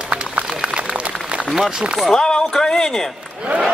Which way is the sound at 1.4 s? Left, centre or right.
Centre.